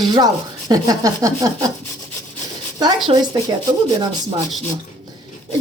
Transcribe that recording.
Жав. Так, що ось таке, то буде нам смачно.